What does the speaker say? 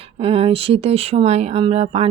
শীতের সময় আমরা পানি।